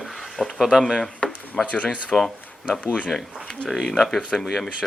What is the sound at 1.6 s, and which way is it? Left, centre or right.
Speech, left.